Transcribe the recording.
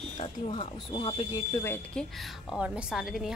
बताती हूँ वहाँ पे गेट पे बैठ के, और मैं सारे दिन यहाँ।